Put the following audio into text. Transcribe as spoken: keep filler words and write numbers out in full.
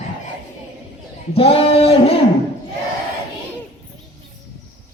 Jai Hind.